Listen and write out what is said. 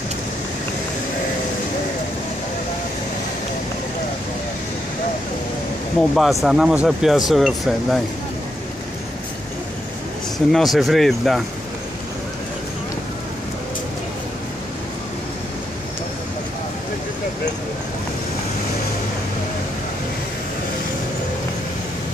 Mo basta, andiamo a pigliare sto caffè, dai. Se no si fredda.